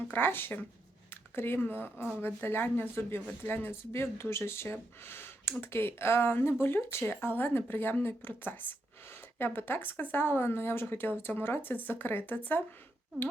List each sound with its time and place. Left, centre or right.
0.1 s speech: left